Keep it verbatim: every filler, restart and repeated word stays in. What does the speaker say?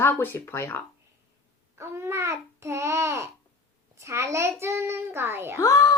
하고 싶어요? 엄마한테 잘해주는 거요.